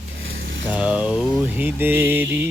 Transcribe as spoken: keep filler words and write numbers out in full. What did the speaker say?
তাওহিদেরি।